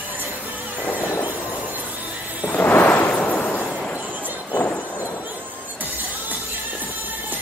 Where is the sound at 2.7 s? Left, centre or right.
Left.